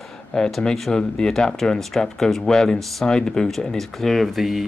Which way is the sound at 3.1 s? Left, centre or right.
Centre.